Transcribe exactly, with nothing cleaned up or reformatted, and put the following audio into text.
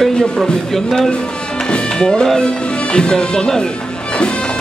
Profesional, moral y personal.